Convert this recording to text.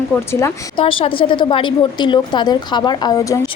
করছিলাম। তার সাথে সাথে তো বাড়ি ভর্তি লোক, তাদের খাবার আয়োজন।